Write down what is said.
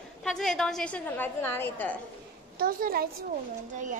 它这些东西是来自哪里的？都是来自我们的园。